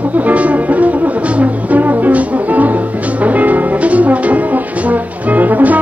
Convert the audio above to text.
(no speech)